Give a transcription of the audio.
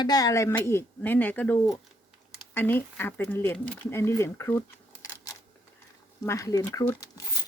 ได้อะไรมาอีกไหนๆก็ดู อันนี้อ่ะเป็นเหรียญอันนี้เหรียญครุฑ มาเหรียญครุฑ